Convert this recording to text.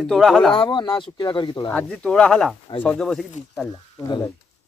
ତୋଳା ହେଲା। ହବ ନା ଶୁଖିଲା କରିକି ତୋଳା? ଆଜି ତୋଳା ହେଲା, ସଜ ବସିକି ଚାଲିଲା।